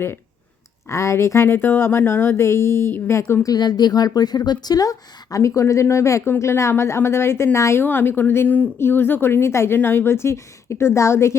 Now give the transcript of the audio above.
আর এখানে তো আমার ননদ এই ভ্যাকুয়াম ক্লিনার দিয়ে ঘর পরিষ্কার করছিল। আমি কোনোদিন ওই ভ্যাকুয়াম ক্লিনার আমাদের বাড়িতে নাইও, আমি কোনোদিন ইউজও করিনি, তাই জন্য আমি বলছি একটু দাও দেখি।